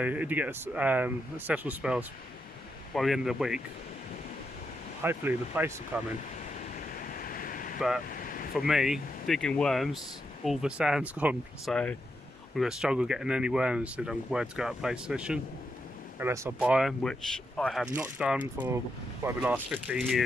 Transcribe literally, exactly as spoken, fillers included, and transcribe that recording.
If you get a, um, a settle spells by the end of the week, hopefully the plaice will come in. But for me, digging worms, all the sand's gone, so I'm gonna struggle getting any worms if I'm going to go out plaice fishing, unless I buy them, which I have not done for by the last fifteen years.